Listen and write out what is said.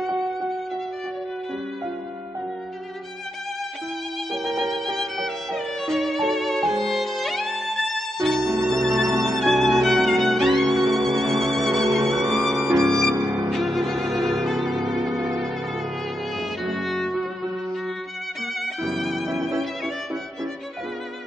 (no speech)